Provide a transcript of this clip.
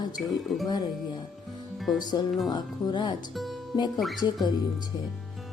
જોઈ ઊભા રહ્યા. કૌશલનું આખું રાજ મેં કબજે કર્યું છે.